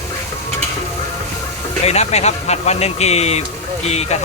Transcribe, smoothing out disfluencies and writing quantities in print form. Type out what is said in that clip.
เคยนับไหมครับ ผัดวันหนึ่งกี่กระทะ?